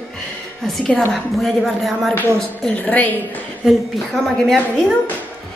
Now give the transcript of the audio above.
Así que nada, voy a llevarle a Marcos el rey el pijama que me ha pedido.